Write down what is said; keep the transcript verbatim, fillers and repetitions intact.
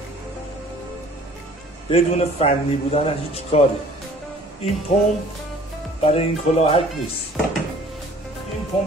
بدون فنی بودن هیچ کاری. این پمپ برای این کلاهک نیست. این پمپ.